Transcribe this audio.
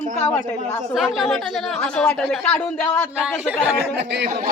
का वाटायले असं वाटायले काढून द्यावा का कसं करावं?